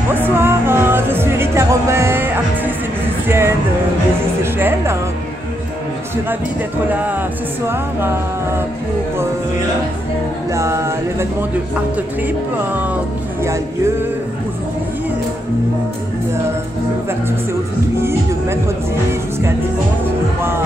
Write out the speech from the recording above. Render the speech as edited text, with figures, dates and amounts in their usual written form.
Bonsoir, je suis Rita Romain, artiste et musicienne des îles Seychelles. Je suis ravie d'être là ce soir pour l'événement de Art Trip qui a lieu aujourd'hui. L'ouverture, c'est aujourd'hui, de mercredi jusqu'à dimanche, je crois.